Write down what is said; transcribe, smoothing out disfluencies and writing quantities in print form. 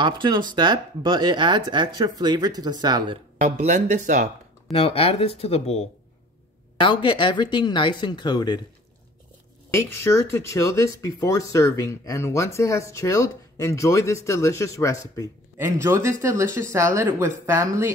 Optional step, but it adds extra flavor to the salad. Now blend this up. Now add this to the bowl. Now get everything nice and coated. Make sure to chill this before serving, and once it has chilled, enjoy this delicious recipe. Enjoy this delicious salad with family.